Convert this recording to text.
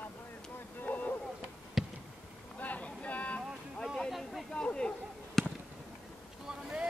Haide, Eli, du-te!